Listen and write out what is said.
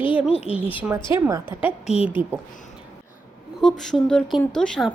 আমি ইলিশ মাছের মাথাটা দিয়ে দিব। খুব সুন্দর কিন্তু।